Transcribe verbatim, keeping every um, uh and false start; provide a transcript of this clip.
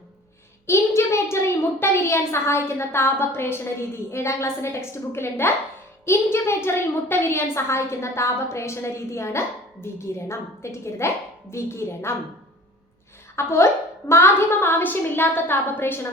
ഇൻക്യുബേറ്ററിൽ മുട്ട വിരിയാൻ സഹായിക്കുന്ന താപപ്രേഷണ രീതി ഏഴാം ക്ലാസ്സിന്റെ ടെക്സ്റ്റ് ബുക്കിലുണ്ട്. ഇൻക്യുബേറ്ററിൽ മുട്ട വിരിയാൻ സഹായിക്കുന്ന താപപ്രേഷണ രീതിയാണ് വികിരണം. തെറ്റിക്കരുത്, വികിരണം. അപ്പോൾ മാധ്യമം ആവശ്യമില്ലാത്ത താപപ്രേഷണം.